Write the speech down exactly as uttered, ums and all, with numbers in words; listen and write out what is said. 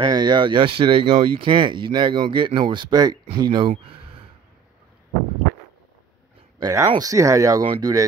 Man, y'all, y'all shit ain't gonna, you can't, you're not gonna get no respect, you know. Man, I don't see how y'all gonna do that.